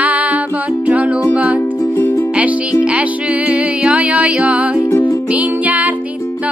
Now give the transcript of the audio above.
Lába csalogat. Esik eső, jajajaj, mindjárt itt.